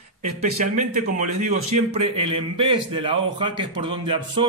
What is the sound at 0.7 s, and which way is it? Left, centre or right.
A man's voice, right.